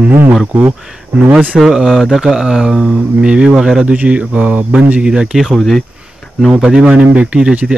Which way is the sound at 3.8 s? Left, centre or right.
Right.